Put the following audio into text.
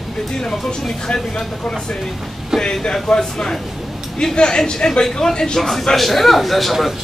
בדין למקום שהוא מתחייב בגלל תקון כל הזמן. אם בעיקרון אין שום סיבה. זה השאלה, זה השאלה.